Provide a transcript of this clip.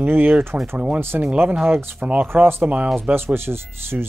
New Year 2021, sending love and hugs from all across the miles. Best wishes, Suzanne.